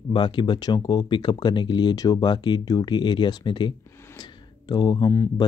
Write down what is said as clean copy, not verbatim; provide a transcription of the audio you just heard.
बाकी बच्चों को पिकअप करने के लिए जो बाकी ड्यूटी एरियाज़ में थे। तो हम।